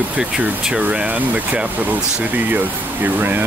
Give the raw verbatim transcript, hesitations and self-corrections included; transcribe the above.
A picture of Tehran, the capital city of Iran.